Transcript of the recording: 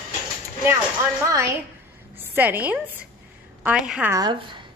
Now on my settings, I have